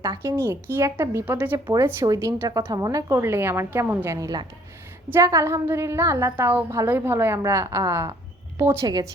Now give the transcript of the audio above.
তাকে নিয়ে কি একটা বিপদে যে পড়েছে ওই দিনটার কথা মনে করলেই আমার কেমন জানি লাগে। যাক আলহামদুলিল্লাহ, আল্লাহ তাও ভালোই ভালোই আমরা পৌঁছে গেছি।